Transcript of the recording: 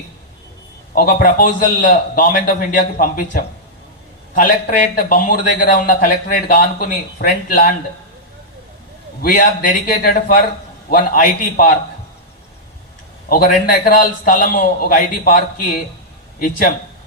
ఒక proposal government of ఇండియాకి పంపించాం. కలెక్టరేట్ బొమ్మూరు దగ్గర ఉన్న కలెక్టరేట్ ఆనుకుని front land we have dedicated for one IT park. ఒక 2 ఎకరాల స్థలము ఒక IT పార్క్కి ఇచ్చాం.